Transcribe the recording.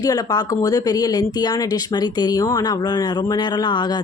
வீடியோவில் பார்க்கும்போது பெரிய லென்த்தியான டிஷ் மாதிரி தெரியும். ஆனால் அவ்வளோ ரொம்ப நேரம்லாம் ஆகாது.